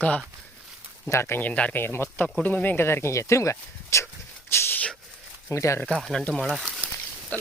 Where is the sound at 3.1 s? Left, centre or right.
Left.